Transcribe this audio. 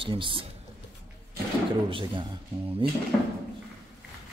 Boshlaymiz. Kiraverish ekan umumiy.